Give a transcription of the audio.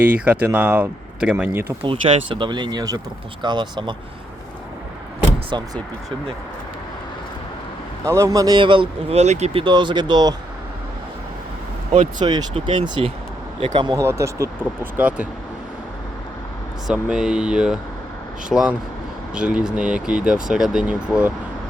Їхати на триманні, то виходить, давлення вже пропускала сам цей підшипник. Але в мене є великі підозри до от цієї штукенці, яка могла теж тут пропускати самий шланг желізний, який йде всередині в.